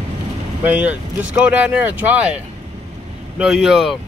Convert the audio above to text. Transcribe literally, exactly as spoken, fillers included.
Man, just go down there and try it. You know, you uh,